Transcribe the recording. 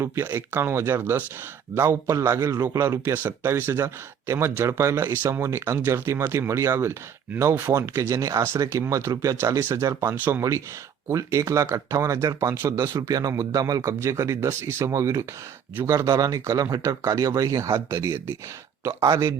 રૂપિયા 91,010, દાવ ઉપર લાગેલ રોકડા રૂપિયા 27,000 તેમજ ઝડપાયેલા ઈસમોની અંગઝડતીમાંથી મળી આવેલ નવ ફોન કે જેની આશરે કિંમત રૂપિયા 40,500 મળી કુલ 1,58,510 રૂપિયાનો મુદ્દામાલ કબજે કરી 10 ઈસમો વિરુદ્ધ જુગારધારાની કલમ હેઠળ કાર્યવાહી હાથ ધરી હતી. તો આ રેડ.